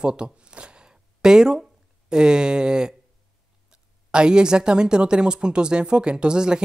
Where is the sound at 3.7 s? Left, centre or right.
Centre.